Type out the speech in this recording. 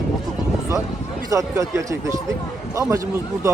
Ortaokulumuzda bir tatbikat gerçekleştirdik. Amacımız burada.